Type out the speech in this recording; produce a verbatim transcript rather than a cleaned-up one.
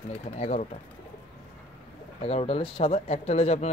এখানে এগারোটা, এগারোটা লেজ সাদা, একটা লেজ আপনার।